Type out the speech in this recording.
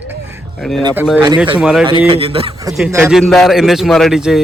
आणि आपलं NH Marathi खजिनदार, NH मराठीचे.